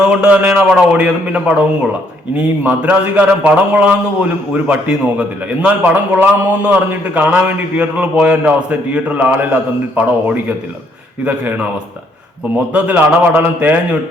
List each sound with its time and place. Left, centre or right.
0.0 s a man's voice: centre
12.7 s a man's voice: centre